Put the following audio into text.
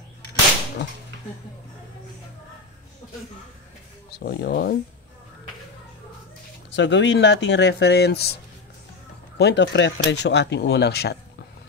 So, yun. So, gawin nating reference, point of reference yung ating unang shot.